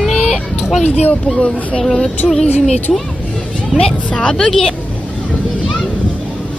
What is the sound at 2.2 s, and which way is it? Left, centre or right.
Speech, centre.